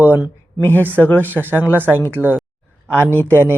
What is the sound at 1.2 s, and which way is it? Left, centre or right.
Speech, right.